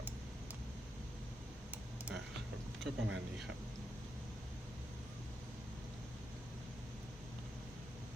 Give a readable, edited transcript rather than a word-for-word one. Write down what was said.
ครับก็ประมาณนี้ครับ